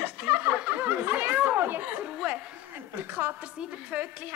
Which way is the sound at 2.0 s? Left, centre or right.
Centre.